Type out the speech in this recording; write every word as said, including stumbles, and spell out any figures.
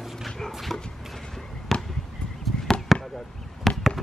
Bad drive.